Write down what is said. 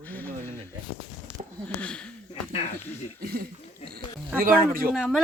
നമ്മൾ.